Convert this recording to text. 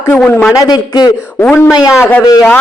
உன் மனதிற்கு உண்மையாகவே.